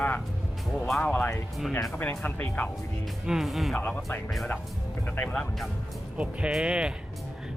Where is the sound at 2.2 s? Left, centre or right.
Left.